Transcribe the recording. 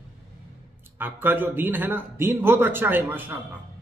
आपका जो दीन है ना, दीन बहुत अच्छा है माशाअल्लाह।